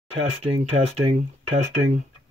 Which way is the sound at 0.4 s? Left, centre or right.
Right.